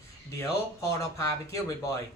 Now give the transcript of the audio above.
เดี๋ยวพอเราพาไปเที่ยวบ่อยๆ